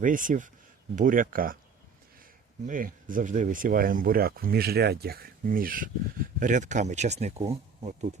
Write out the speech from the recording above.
Висів буряка. Ми завжди висіваємо буряк в міжряддях між рядками часнику. От тут.